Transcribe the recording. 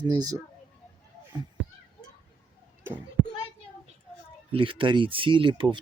Знизу. Так. Ліхтарі цілі.